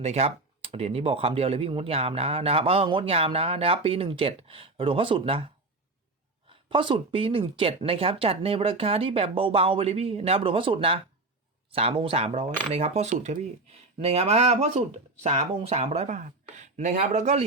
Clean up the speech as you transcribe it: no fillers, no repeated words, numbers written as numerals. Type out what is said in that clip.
นะครับเหรียญนี้บอกคำเดียวเลยพี่งดงามนะครับงดงามนะครับปี17หลวงพ่อสุดนะ พ่อสุดปี17นะครับจัดในราคาที่แบบเบาๆไปเลยพี่นะครับหลวงพ่อสุดนะ3 องค์ 300นะครับพ่อสุดครับพี่นะครับพ่อสุด3 องค์ 300 บาทนะครับแล้วก็